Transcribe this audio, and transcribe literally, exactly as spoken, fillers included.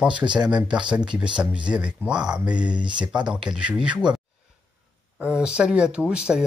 Pense que c'est la même personne qui veut s'amuser avec moi, mais il sait pas dans quel jeu il joue. Euh, salut à tous, salut.